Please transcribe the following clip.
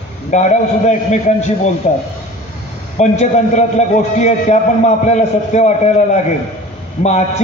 गाढव सुद्धा एकमेकांशी बोलतात. पंचतंत्रातल्या गोष्टी आहेत, त्या पण मग आपल्याला सत्य वाटायला लागेल. मग आजची.